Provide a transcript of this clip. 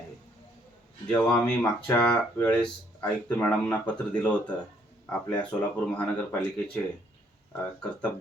जेव्हा आम्ही मागच्या वेळेस आयुक्त मॅडमना पत्र दिलं होतं, आपल्या सोलापूर महानगरपालिकेचे कर्तबगार.